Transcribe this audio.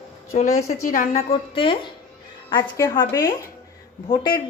চলে এসেছি রান্না করতে। আজকে হবে ভোটের।